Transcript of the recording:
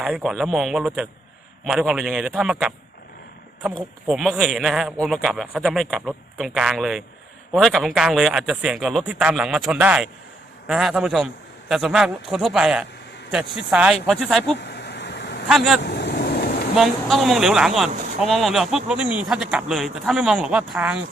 ายไปก่อนแล้วมองว่ารถจะ มาด้วยความเร็วยังไงแต่ถ้ามากลับ ถ้าผมไม่เคยเห็นนะฮะคนมากลับอ่ะเขาจะไม่กลับรถตรงกลางเลยเพราะถ้ากลับตรงกลางเลยอาจจะเสี่ยงกับรถที่ตามหลังมาชนได้ นะฮะท่านผู้ชม แต่ส่วนมากคนทั่วไปอ่ะจะชิดซ้ายพอชิดซ้ายปุ๊บ ท่านก็ มองต้องมองเหลียวหลังก่อนพอมองเหลียวหลังปุ๊บรถไม่มีท่านจะกลับเลย แต่ท่านไม่มองหรอกว่าทาง